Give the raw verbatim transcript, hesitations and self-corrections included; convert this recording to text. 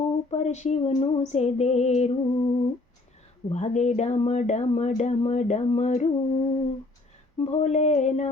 ઉપર શિવનું છે દેરું, વાગે ડમ ડમ ડમ ડમરું, ભોલેનાથ.